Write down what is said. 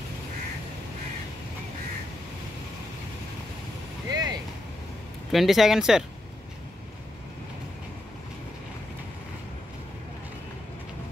20 seconds sir.